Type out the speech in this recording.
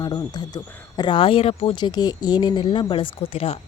ಮಾಡುವಂತಹದ್ದು. ರಾಯರ ಪೂಜೆಗೆ ಏನೇನೆಲ್ಲ ಬಳಸ್ಕೋತೀರಾ?